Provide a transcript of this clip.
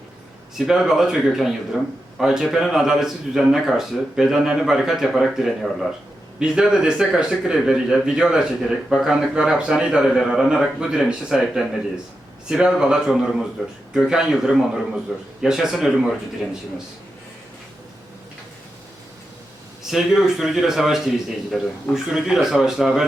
Sibel Balaç ve Gökhan Yıldırım, AKP'nin adaletsiz düzenine karşı bedenlerini barikat yaparak direniyorlar. Bizler de destek açlık grevleriyle videolar çekerek bakanlıklar, hapishane idareleri aranarak bu direnişi sahiplenmeliyiz. Sibel Balaç onurumuzdur. Gökhan Yıldırım onurumuzdur. Yaşasın ölüm orucu direnişimiz. Sevgili Uyuşturucuyla Savaş TV izleyicileri, Uyuşturucuyla Savaş'ta haber